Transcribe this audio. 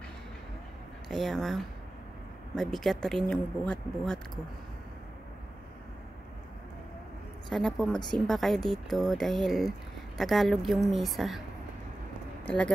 Kaya mabigat rin yung buhat-buhat ko. Sana po magsimba kayo dito dahil Tagalog yung misa. Talaga.